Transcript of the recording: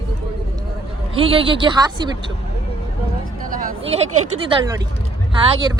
ಹೀಗೆ ಹೀಗೆ ಹೀಗೆ ಹಾರಿಸಿ ಬಿಟ್ಲು. ಈಗ ಹೆಕ್ಕುತ್ತಿದ್ದಾಳೆ ನೋಡಿ, ಹಾಗೆ.